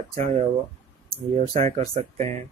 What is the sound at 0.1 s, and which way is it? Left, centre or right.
Speech, right.